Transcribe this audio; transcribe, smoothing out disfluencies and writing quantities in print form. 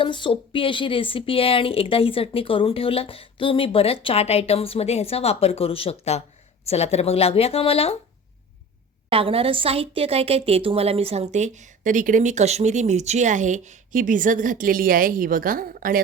एकदम सोपी अशी रेसिपी आहे आणि एकदा ही चटणी करून ठेवलं तर तुम्ही बऱ्याच चाट आयटम्समध्ये ह्याचा वापर करू शकता. चला तर मग लागूया का मला. लागणारं साहित्य काय काय ते तुम्हाला मी सांगते. तर इकडे मी कश्मीरी मिरची आहे, ही भिजत घातलेली आहे, ही बघा. आणि